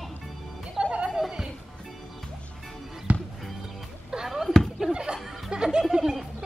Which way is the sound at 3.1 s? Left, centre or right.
Right.